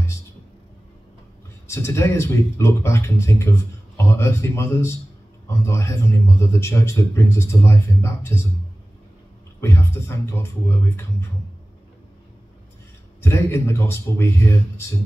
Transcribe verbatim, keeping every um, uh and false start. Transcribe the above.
So today, as we look back and think of our earthly mothers and our heavenly mother, the church that brings us to life in baptism, we have to thank God for where we've come from. Today in the Gospel we hear Saint